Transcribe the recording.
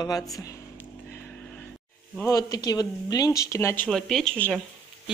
Вот такие вот блинчики начала печь уже.